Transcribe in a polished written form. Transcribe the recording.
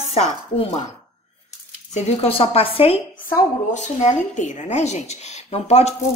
Passar uma. Você viu que eu só passei sal grosso nela inteira, né, gente? Não pode pôr.